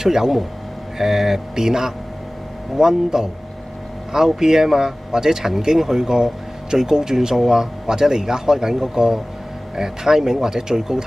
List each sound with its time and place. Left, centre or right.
0.0 s speech: centre
4.1 s speech: centre